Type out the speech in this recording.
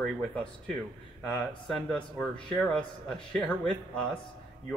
With us too. Send us or share with us.